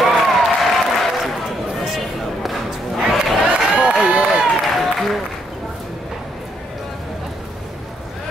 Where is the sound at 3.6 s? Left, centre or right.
Centre.